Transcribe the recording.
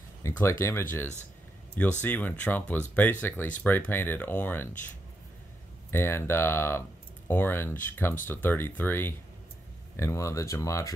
And click images, you'll see when Trump was basically spray painted orange. And orange comes to 33. And one of the gematria.